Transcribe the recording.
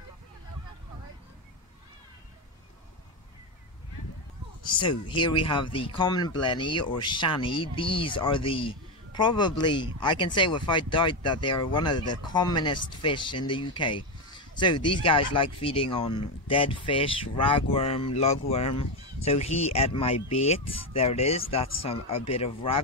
So here we have the common blenny or shanny. These are the probably, I can say without doubt that they are one of the commonest fish in the UK. So these guys like feeding on dead fish, ragworm, lugworm. So he ate my bait. There it is. That's a bit of ragworm.